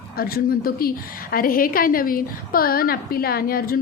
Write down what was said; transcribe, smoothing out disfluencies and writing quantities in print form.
अर्जुन म्हणतो की अरे हे काय नवीन, पण आप्पीला आणि अर्जुन.